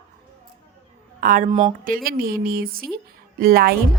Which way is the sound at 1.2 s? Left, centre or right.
Right.